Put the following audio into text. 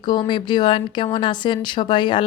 Everyone, কেমন আছেন সবাই?